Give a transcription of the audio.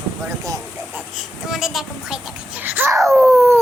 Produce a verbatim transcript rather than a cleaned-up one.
গরুকে তোমাদের দেখো ভয় দেখা।